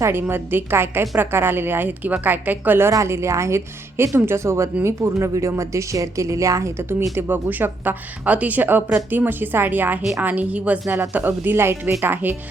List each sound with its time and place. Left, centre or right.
0.0 s a woman's voice: right
2.9 s a woman's voice: right
7.2 s a woman's voice: right
12.1 s a woman's voice: right